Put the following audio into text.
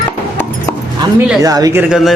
அம்மில. இது அவிக்கிறதுக்கு.